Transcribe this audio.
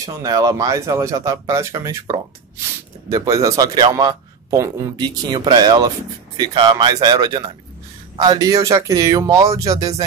Nela mais, ela já está praticamente pronta. Depois é só criar um biquinho para ela ficar mais aerodinâmica. Ali eu já criei o molde, já desenhei.